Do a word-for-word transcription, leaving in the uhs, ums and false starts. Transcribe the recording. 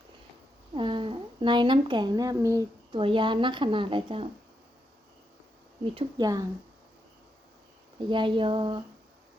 ในน้ำแกงเนี่ยมีตัวยานักขนาดเลยเจ้า มีทุกอย่าง พญายอ